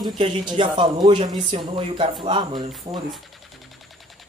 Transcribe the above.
Que a gente já falou, já mencionou, aí o cara falou: "Ah, mano, foda-se."